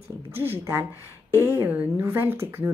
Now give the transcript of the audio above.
Digital et nouvelles technologies.